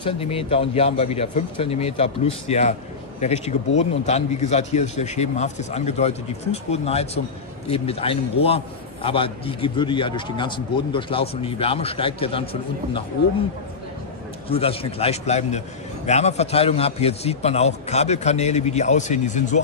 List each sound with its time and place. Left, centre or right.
0.0 s a man's voice: centre
14.5 s a man's voice: centre